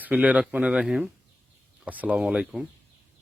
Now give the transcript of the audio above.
বিসমিল্লাহির রহমানির রহিম। আসসালামু আলাইকুম।